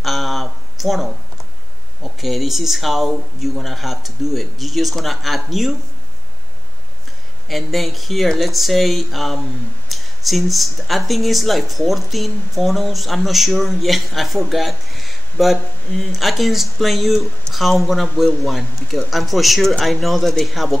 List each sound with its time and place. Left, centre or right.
0.0 s a sound: centre
2.1 s speech: centre
7.4 s speech: centre